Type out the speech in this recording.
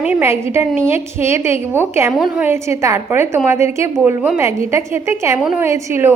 আমি ম্যাগিটা নিয়ে খেয়ে দেখব কেমন হয়েছে, তারপরে তোমাদেরকে বলবো ম্যাগিটা খেতে কেমন হয়েছিল।